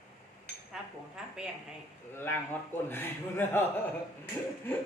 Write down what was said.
ทาผงทาแป้งให้ ล้างฮอตก้นให้หมดแล้ว